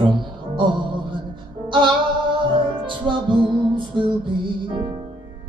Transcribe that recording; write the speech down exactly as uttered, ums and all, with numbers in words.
From on, our troubles will be.